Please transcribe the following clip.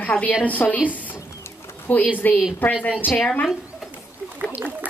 Javier Solis, who is the present chairman.